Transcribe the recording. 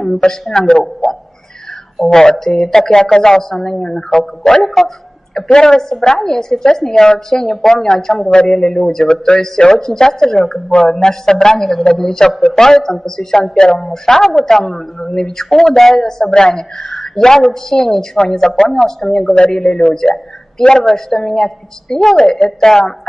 Мы пошли на группу. Вот. И так я оказалась у анонимных алкоголиков. Первое собрание, если честно, я вообще не помню, о чем говорили люди. Вот, то есть очень часто же как бы наше собрание, когда новичок приходит, он посвящен первому шагу, там, новичку, да, собрание. Я вообще ничего не запомнила, что мне говорили люди. Первое, что меня впечатлило, это